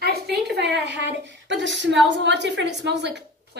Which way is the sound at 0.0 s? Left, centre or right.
Right.